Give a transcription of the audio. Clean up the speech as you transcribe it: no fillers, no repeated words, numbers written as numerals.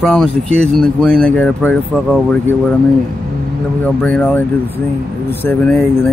Promise the kids and the queen they gotta pray the fuck over to get what I mean. Then we gonna bring it all into the scene. There's 7 eggs and they.